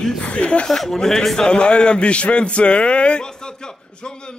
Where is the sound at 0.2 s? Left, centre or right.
Left.